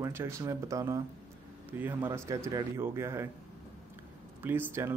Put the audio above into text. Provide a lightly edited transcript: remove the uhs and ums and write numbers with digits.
Comment section में बताना। तो ये हमारा स्केच रेडी हो गया है। Please channel.